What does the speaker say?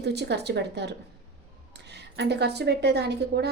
తూచి ఖర్చు పెడతారు. అంటే ఖర్చు పెట్టేదానికి కూడా.